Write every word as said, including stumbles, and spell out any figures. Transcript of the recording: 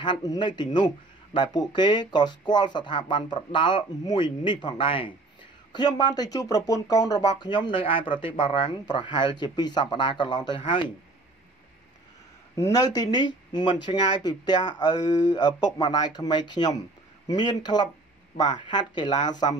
ហាត់នៅទីនោះ ដែលពួកគេក៏ស្គាល់ស្ថាប័នប្រដាល់មួយនេះផងដែរ។ ខ្ញុំបានទៅជួបប្រពន្ធកូនរបស់ខ្ញុំនៅឯប្រទេសបារាំងប្រហែលជាពីរសប្តាហ៍កន្លងទៅហើយ។ នៅទីនេះមិនឆ្ងាយពីផ្ទះឪពុកម្ដាយក្មេកខ្ញុំ មានក្លឹបបាទហាត់កីឡាសាំ។